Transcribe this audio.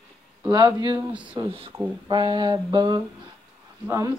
Love you, subscribe, thumbs.